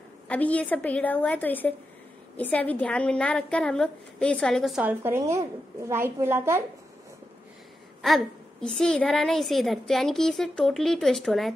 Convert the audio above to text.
अभी ये सब बिगड़ा हुआ है तो इसे अभी ध्यान में ना रखकर हम लोग तो इस वाले को सॉल्व करेंगे राइट में लाकर। अब इसे इधर आना है, इसे इधर, तो यानी कि इसे टोटली ट्विस्ट होना है।